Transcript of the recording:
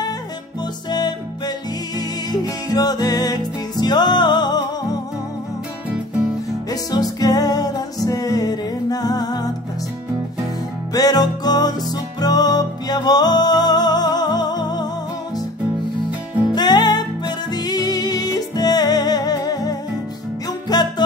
Tiempos en peligro de extinción, esos que dan serenatas, pero con su propia voz. Te perdiste de un